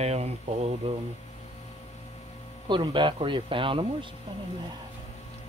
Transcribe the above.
Them, fold them, put them back where you found them. Where's the fun in that?